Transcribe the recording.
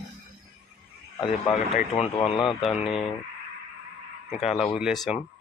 అది బాగా టైట్ ఉండటం వల్ల దాన్ని ఇంకా అలా వదిలేసాం.